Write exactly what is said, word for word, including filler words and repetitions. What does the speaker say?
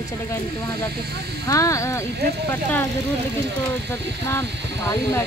चलेगा इनके वहाँ जाके। हाँ, इफेक्ट पड़ता है ज़रूर, लेकिन तो जब इतना भारी।